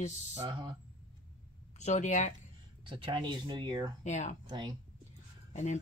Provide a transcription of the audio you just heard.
Zodiac. It's a Chinese New Year thing. And then.